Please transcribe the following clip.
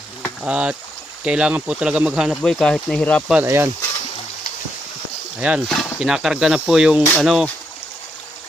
At kailangan po talaga maghanap buhay kahit nahirapan. Ayan. Ayan, kinakarga na po yung ano.